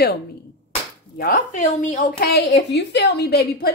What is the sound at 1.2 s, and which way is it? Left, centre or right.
A woman's voice, left.